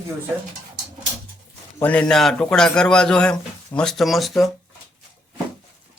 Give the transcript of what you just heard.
ગયું છે. પનીરના ટુકડા કરવા જો હે મસ્ત મસ્ત.